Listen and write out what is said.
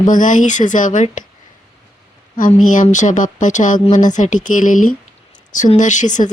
बघा ही सजावट आम्ही आमच्या बाप्पाच्या आगमनासाठी केलेली सुंदरशी.